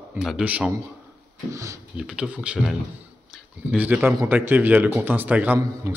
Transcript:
On a deux chambres. Il est plutôt fonctionnel. N'hésitez pas à me contacter via le compte Instagram. Donc